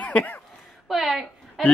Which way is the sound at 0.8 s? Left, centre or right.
Centre.